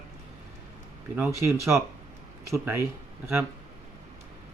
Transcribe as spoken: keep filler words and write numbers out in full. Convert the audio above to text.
พี่น้องชื่นชอบชุดไหนนะครับ